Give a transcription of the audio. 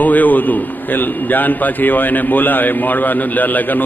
એવું હતું કે જાન પાછી હોય એને બોલાવે, મળવાનું લગ્નનું.